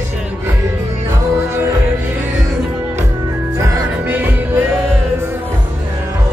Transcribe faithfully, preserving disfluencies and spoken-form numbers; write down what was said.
Getting over you, turning me loose.